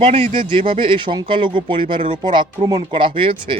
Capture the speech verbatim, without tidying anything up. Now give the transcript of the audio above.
কুরবানি ঈদে যেভাবে এই সংখ্যালঘু পরিবারের উপর আক্রমণ করা হয়েছে।